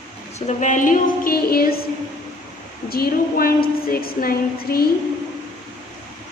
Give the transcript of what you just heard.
So the value of K is 0.693.